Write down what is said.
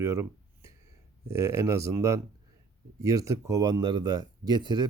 En azından yırtık kovanları da getirip.